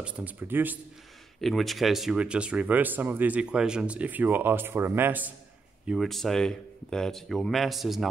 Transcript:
Substance produced, in which case you would just reverse some of these equations. If you were asked for a mass, you would say that your mass is now